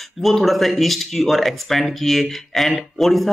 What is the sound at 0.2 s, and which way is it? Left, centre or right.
Speech, centre.